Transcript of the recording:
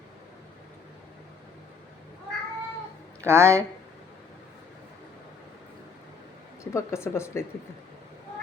काय ते बघ कसं बसलंय तिथं.